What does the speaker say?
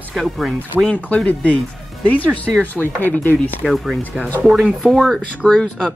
Scope rings. We included these. These are seriously heavy duty scope rings, guys. Sporting 4 screws up